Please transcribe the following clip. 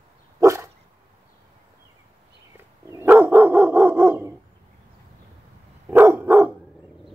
(no speech)